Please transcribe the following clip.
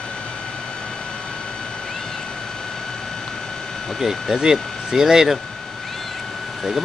Okay, that's it. See you later. Say goodbye.